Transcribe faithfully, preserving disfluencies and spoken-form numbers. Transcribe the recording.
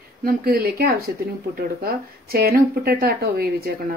നമുക്കിതിലേക്ക് ആവശ്യത്തിന് ഉപ്പിട്ട് കൊടുക്കുക. ചേന ഉപ്പിട്ടിട്ടാട്ടോ വേവിച്ചേക്കണം.